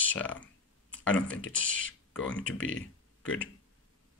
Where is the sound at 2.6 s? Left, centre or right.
Left.